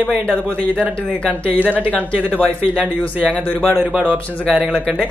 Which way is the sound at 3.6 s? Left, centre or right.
Centre.